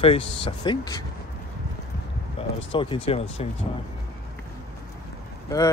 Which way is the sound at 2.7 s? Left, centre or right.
Centre.